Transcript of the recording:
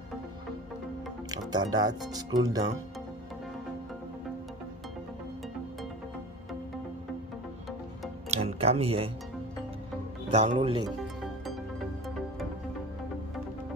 After that, scroll down and come here, download link.